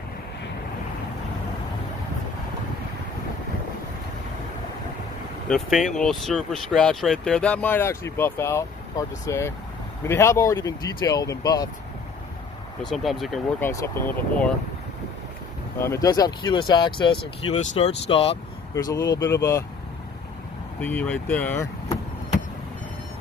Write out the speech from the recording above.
The faint little surfer scratch right there. That might actually buff out. Hard to say. I mean, they have already been detailed and buffed, but sometimes you can work on something a little bit more. It does have keyless access and keyless start stop. There's a little bit of a thingy right there.